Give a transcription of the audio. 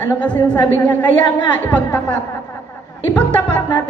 Ano kasi yung sabi niya? Kaya nga, ipagtapat. Ipagtapat natin.